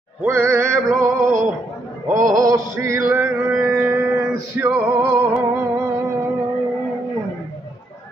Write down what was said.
Pueblo, oh silencio.